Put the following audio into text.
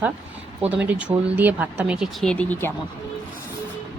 প্রথমে একটু ঝোল দিয়ে ভাতটা মেখে খেয়ে দেখি কেমন।